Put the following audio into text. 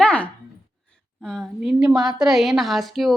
ನಿನ್ನೆ ಮಾತ್ರ ಏನು ಹಾಸಿಗೆ.